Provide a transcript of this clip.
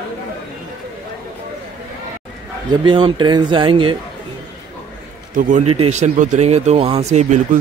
जब भी हम ट्रेन से आएंगे तो गोंडी स्टेशन पर उतरेंगे तो वहाँ से बिल्कुल।